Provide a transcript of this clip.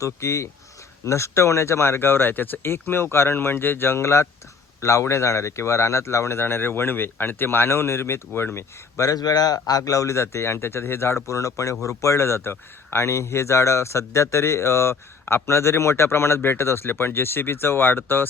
की नष्ट होण्याच्या मार्गावर आहे. त्याचं एकमेव कारण म्हणजे जंगलात लावणे जाणारे किंवा रानात लावणे जाणारे वणवे आणि ते मानवनिर्मित वणवे. बऱ्याच वेळा आग लावली जाते आणि त्याच्यात हे झाड पूर्णपणे होरपळलं जातं. आणि हे झाड सध्या तरी आपणाला जरी मोठ्या प्रमाणात भेटत असले, पण JCBचं वाढतं.